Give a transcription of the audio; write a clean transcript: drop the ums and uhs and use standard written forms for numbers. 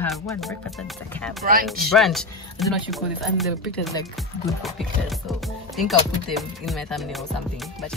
One breakfast at the cafe. Brunch. Brunch. I don't know what you call this. And the pictures like good for pictures, so I think I'll put them in my thumbnail or something. But